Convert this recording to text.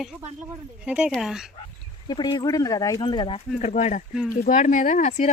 అదేగా. ఇప్పుడు ఈ గుడి ఉంది కదా, ఇది ఉంది కదా ఇక్కడ గోడ, ఈ గోడ మీద.